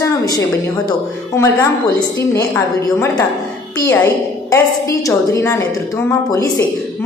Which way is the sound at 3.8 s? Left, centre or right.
Centre.